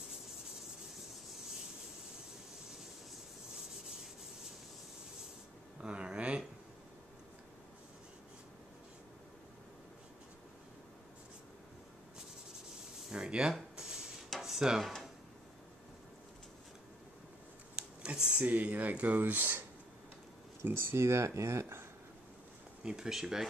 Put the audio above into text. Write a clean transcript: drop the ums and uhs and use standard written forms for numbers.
Alright. There we go. So, let's see, that goes, you can see that yet? Let me push it back.